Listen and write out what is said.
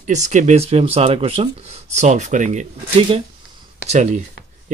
इसके बेस पे हम सारा क्वेश्चन सॉल्व करेंगे, ठीक है। चलिए।